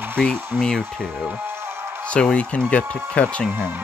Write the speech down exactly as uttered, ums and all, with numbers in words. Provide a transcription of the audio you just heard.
Beat Mewtwo, so we can get to catching him.